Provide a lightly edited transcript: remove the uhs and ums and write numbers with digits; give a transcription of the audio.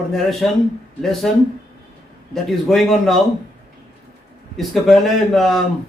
Narration lesson that is going on now. इसके पहले।